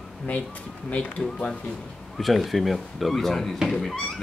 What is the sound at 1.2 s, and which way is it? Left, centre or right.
Speech, centre.